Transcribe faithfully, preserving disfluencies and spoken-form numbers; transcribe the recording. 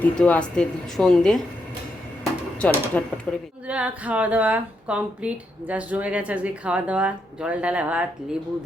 তো আসতে সন্ধে, চলো ঝটপট করে। বন্ধুরা, খাওয়া দাওয়া কমপ্লিট, জাস্ট জমে গেছে আজকে খাওয়া দাওয়া। জল ঢালা ভাত, লেবু।